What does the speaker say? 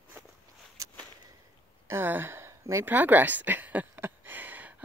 Made progress.